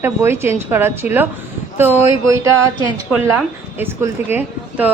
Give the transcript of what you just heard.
একটা বই চেঞ্জ করার ছিল, তো ওই বইটা চেঞ্জ করলাম স্কুল থেকে। তো।